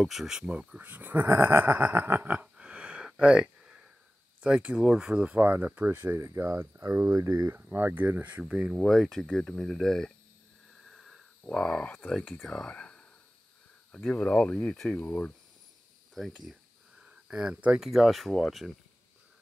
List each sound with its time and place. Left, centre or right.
0.0 s speech: centre; by 2.4 s right
2.4 s a sound: centre
4.6 s speech: centre
6.1 s speech: right
7.5 s speech: right
8.7 s speech: centre
10.9 s a sound: centre
12.4 s speech: centre
16.2 s speech: centre
17.0 s speech: centre
17.8 s speech: centre